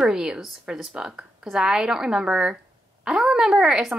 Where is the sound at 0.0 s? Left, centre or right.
Centre.